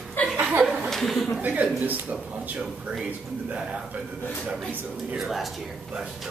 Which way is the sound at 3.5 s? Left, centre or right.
Centre.